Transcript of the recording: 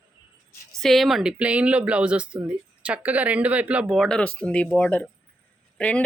Same అండి, ప్లెయిన్లో blouse వస్తుంది. చక్కగా రెండు వైపులా బార్డర్ వస్తుంది. ఈ బార్డర్ రెండు.